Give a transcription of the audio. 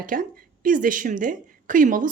Biz de şimdi kıymalı.